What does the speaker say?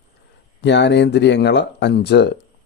ജ്ഞാനേന്ദ്രിയങ്ങൾ 5.